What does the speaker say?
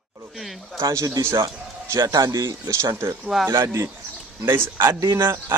Quand je dis ça, j'ai attendu le chanteur. Il a dit ndey àddina.